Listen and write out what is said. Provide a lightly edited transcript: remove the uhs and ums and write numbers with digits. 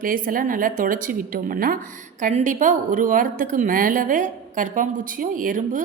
Place எல்லாம் நல்லா தொடச்சி விட்டோம்னா கண்டிப்பாக ஒரு வாரத்துக்கு மேலவே கரப்பான்பூச்சியும் எறும்பு.